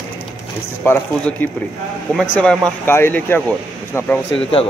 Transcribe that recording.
Esses parafusos aqui, preto. Como é que você vai marcar ele aqui agora? Vou ensinar pra vocês aqui agora.